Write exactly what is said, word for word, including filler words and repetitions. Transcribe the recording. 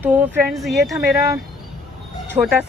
तो फ्रेंड्स ये था मेरा छोटा।